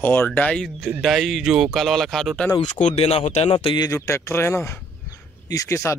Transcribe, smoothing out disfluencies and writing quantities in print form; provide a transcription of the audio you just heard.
और डाई जो काला वाला खाद होता है ना उसको देना होता है ना, तो ये जो ट्रैक्टर है ना इसके साथ।